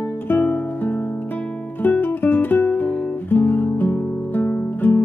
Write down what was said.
(no speech)